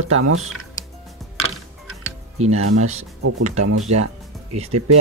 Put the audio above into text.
Cortamos y nada más ocultamos ya este pedazo.